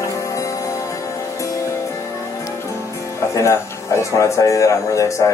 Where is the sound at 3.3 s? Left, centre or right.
Left.